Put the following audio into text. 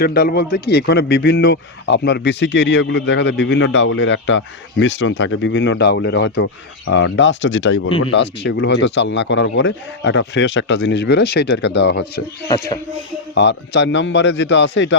ডাল বলতে কি, এখানে বিভিন্ন আপনার বেসিক এরিয়াগুলো দেখা যায় বিভিন্ন ডাউলের একটা মিশ্রণ থাকে, বিভিন্ন ডাউলের হয়তো ডাস্ট যেটাই বলবো ডাস্ট, সেগুলো হয়তো চালনা করার পরে একটা ফ্রেশ একটা জিনিস বেরোয়, সেইটাকে দেওয়া হচ্ছে। আচ্ছা। আর 4 নম্বরে যেটা আছে এটা।